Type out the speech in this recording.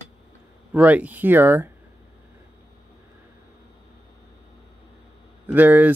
Right here, there is